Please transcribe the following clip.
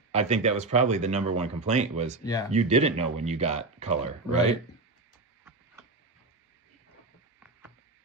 I think that was probably the number one complaint was you didn't know when you got color, right?